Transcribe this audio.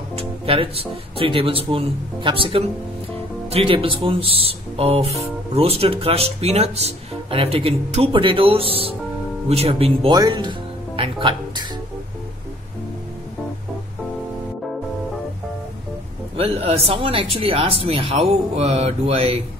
Carrots, 3 tablespoons capsicum, 3 tablespoons of roasted crushed peanuts, and I've taken 2 potatoes which have been boiled and cut. Well, someone actually asked me how do I